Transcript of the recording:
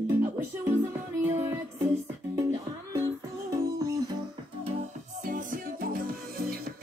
I wish I wasn't one of your exes. Now I'm the fool. Since you've been gone.